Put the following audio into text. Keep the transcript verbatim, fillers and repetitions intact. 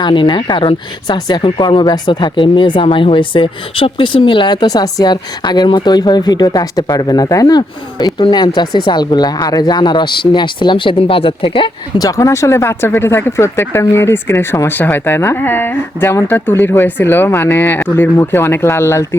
আনি না, কারণ চাচি এখন কর্মব্যস্ত থাকে, মেয়ে জামাই হয়েছে, সবকিছু মিলায় তো চাচি আর আগের মতো ওইভাবে ভিডিওতে আসতে পারবে না, তাই না? একটু নেন চাচি চালগুলা। আর এই যে আনারস নিয়ে আসছিলাম সেদিন বাজার থেকে। যখন আসলে বাচ্চা পেটে থাকে প্রত্যেকটা মেয়ের স্কিনের সমস্যা হয়, তাই না? হ্যাঁ। যেমনটা তুলির হয়েছিল, মানে তুলির মুখে অনেক লাল লাল।